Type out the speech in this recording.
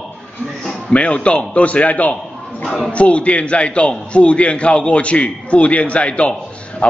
没有动，都谁在动？负电在动，负电靠过去，负电在动。好。